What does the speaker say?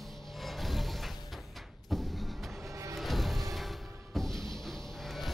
(no speech)